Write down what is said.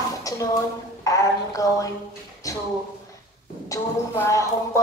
Afternoon, I'm going to do my homework.